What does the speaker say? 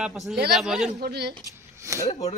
पसंदीदा भोजन? अरे।